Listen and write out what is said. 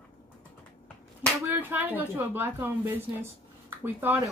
Yeah, we were trying to go to a black-owned business. We thought it